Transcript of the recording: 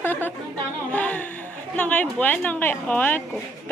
Noj nqaij npuav, noj nqaij os, kuv.